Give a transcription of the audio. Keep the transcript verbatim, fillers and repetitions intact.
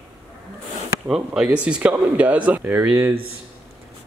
Well, I guess he's coming, guys. There he is.